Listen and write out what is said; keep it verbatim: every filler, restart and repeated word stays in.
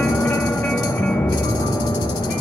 (no speech)